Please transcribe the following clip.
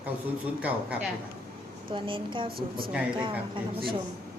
9009ครับ จ้ะ ตัวเน้น 9009นะคะท่านผู้ชม